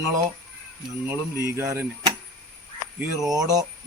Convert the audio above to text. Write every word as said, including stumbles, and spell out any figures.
ഞങ്ങളോ ഞങ്ങളും ലീഗുകാരനെ. ഈ റോഡോ.